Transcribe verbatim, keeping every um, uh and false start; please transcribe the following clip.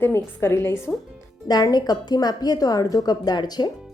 Mix કરી લઈશું. દાળને કપથી માપીએ તો અડધો કપ દાળ છે.